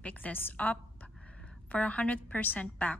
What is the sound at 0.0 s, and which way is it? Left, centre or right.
A woman's voice, centre.